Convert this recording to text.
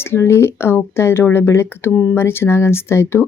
ಬಿಸಿಲಲ್ಲಿ ಹೋಗ್ತಾ ಇದ್ರೆ ಒಳ್ಳೆ ಬೆಳಕು ತುಂಬಾನೇ ಚೆನ್ನಾಗಿ ಅನಿಸ್ತಾ ಇತ್ತು.